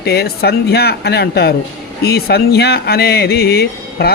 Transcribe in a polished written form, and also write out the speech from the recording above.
అంటే సంధ్య అని అంటారు. ఈ సంధ్య అనేది.